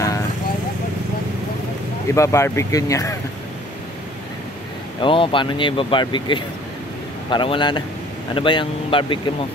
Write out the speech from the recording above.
Iba barbecue niya. Ewan ko paano niya iba barbecue. Parang wala na. Ano ba yung barbecue mo?